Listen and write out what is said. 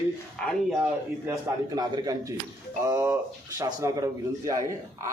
आणि या इथल्या स्थानिक नागरिकांची शासनाकडे विनंती आहे.